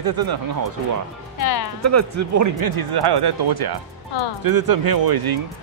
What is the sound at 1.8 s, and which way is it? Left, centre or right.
Speech, right.